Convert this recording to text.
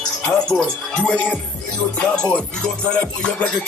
Hot boy, you ain't in the you a top boy. We gon' tie that boy up like a.